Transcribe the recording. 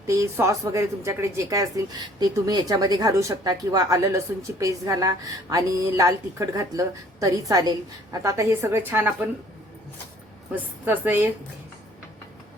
ते सॉस वगैरे तुमच्याकडे जे काय असतील ते तुम्ही याच्यामध्ये घालू शकता किंवा आलं लसूणची पेस्ट घाला आणि लाल तिखट घातलं तरी चालेल. आता आता हे सगळं छान आपण मस्त असं हे.